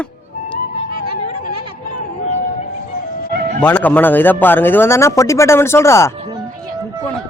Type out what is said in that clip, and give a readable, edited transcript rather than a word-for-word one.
வணக்கம் வணக்கம். இதை பாருங்க, இது வந்து அண்ணா பொட்டிப்பேட்டம்னு சொல்கிறா.